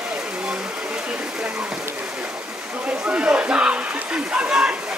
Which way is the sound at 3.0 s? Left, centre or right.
Right.